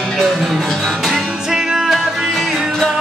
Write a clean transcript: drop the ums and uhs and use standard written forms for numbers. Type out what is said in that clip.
Didn't take very long.